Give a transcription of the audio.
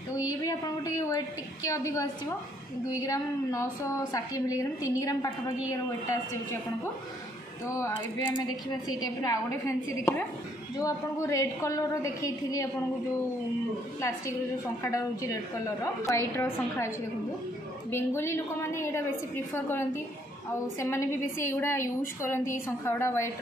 ତ ଇଏ ବି ଆପଣଙ୍କୁ ଟିକେ ୱେଟ୍ ଟିକେ ଅଧିକ ଆସିଯିବ, 2 ଗ୍ରାମ 960 ମିଲିଗ୍ରାମ, 3 ଗ୍ରାମ ପାଖାପାଖି ଇଏର ୱେଟ୍ଟା ଆସିଯାଉଛି ଆପଣଙ୍କୁ। ତ ଏବେ ଆମେ ଦେଖିବା ସେଇ ଟାଇପ୍ର ଆଉ ଗୋଟେ ଫ୍ୟାନ୍ସି ଦେଖିବା, ଯେଉଁ ଆପଣଙ୍କୁ ରେଡ଼୍ କଲର୍ର ଦେଖେଇଥିଲି ଆପଣଙ୍କୁ, ଯେଉଁ ପ୍ଲାଷ୍ଟିକ୍ର ଯେଉଁ ଶଙ୍ଖାଟା ରହୁଛି ରେଡ଼୍ କଲର୍ର, ହ୍ୱାଇଟ୍ର ଶଙ୍ଖା ଅଛି ଦେଖନ୍ତୁ। ବେଙ୍ଗଲୀ ଲୋକମାନେ ଏଇଟା ବେଶୀ ପ୍ରିଫର୍ କରନ୍ତି ଆଉ ସେମାନେ ବି ବେଶୀ ଏଇଗୁଡ଼ା ୟୁଜ୍ କରନ୍ତି ଶଙ୍ଖା ଗୁଡ଼ା ହ୍ୱାଇଟ୍ର।